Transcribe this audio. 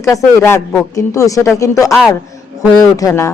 কাছেই রাখবো, কিন্তু সেটা কিন্তু আর হয়ে ওঠে না।